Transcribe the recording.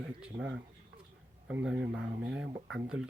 했지만 영남이 마음에 안 들게.